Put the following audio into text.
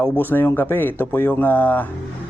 Ubos na yung kape. Ito po yung